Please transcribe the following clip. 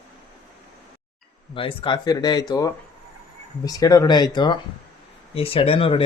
Guys, coffee ready ಆಯಿತು, biscuit ready ಆಯಿತು, ಈ ಸೆಡೆನೂ ರೆಡಿ.